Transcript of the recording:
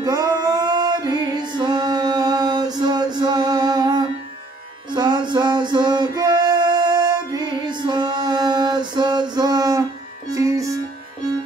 Ga ri sa sa sa sa sa sa ga ri sa sa sa si.